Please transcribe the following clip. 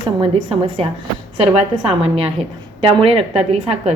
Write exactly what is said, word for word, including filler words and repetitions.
संबंधित समस्या सर्वात सामान्य आहेत. त्यामुळे रक्तातील साखर.